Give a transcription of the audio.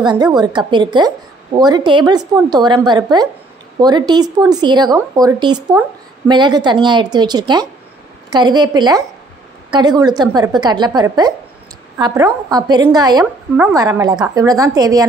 வந்து ஒரு கப் இருக்குது. 1 டேபிள் ஸ்பூன் துவரம் பருப்பு, 1 டீஸ்பூன் சீரகம், 1 டீஸ்பூன் மிளகு தனியாக எடுத்து வச்சுருக்கேன். கருவேப்பிலை, கடுகு உளுத்தம் பருப்பு, கடலைப்பருப்பு, அப்புறம் பெருங்காயம், அப்புறம் வரமிளகாய். இவ்வளோ தான் தேவையான.